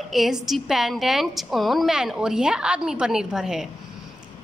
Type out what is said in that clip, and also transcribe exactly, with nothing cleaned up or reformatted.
Is dependent on man, और यह आदमी पर निर्भर है।